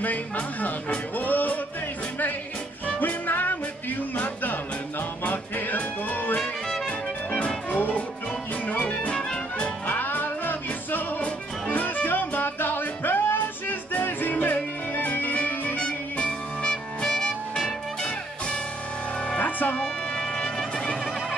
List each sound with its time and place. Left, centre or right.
0.0 s speech: left
2.9 s music: left
7.3 s music: left
9.0 s music: left
9.8 s music: left
15.8 s music: left
19.3 s music: left
19.8 s music: centre